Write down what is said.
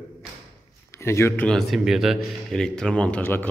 Yana ko'rib turganingizdek, bu yerda elektromontajlar.